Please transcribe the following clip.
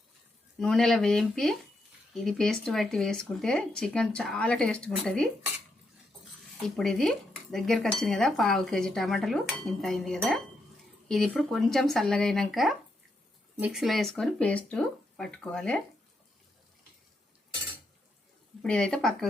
నూనెలో వేంపి ఇది పేస్ట్ పట్టి వేసుకుంటే చికెన్ చాలా టేస్ట్గా ఉంటుంది. ఇప్పుడు ఇది దగ్గరకు వచ్చింది కదా, పావు కేజీ టమాటాలు ఇంత అయింది కదా. ఇది ఇప్పుడు కొంచెం చల్లగా అయినాక మిక్సీలో వేసుకొని పేస్ట్ పట్టుకోవాలి. ఇప్పుడు ఇదైతే పక్కకు.